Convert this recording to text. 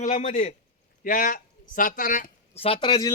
जंगलामध्ये या सातारा जिल्हा.